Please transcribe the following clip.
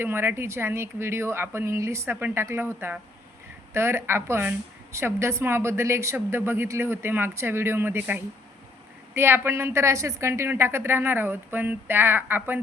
मराठीचे आणि एक व्हिडिओ आपण इंग्लिशचा पण टाकला होता. तर आपण शब्दसमूहाबद्दल एक शब्द बघितले होते मागच्या व्हिडिओमध्ये काही, ते आपण नंतर असेच कंटिन्यू टाकत राहणार आहोत. पण त्या आपण.